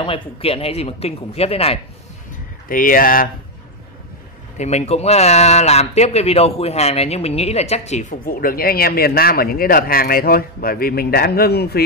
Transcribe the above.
Hay phụ kiện hay gì mà kinh khủng khiếp thế này. Thì mình cũng làm tiếp cái video khui hàng này, nhưng mình nghĩ là chắc chỉ phục vụ được những anh em miền Nam ở những cái đợt hàng này thôi, bởi vì mình đã ngưng phí.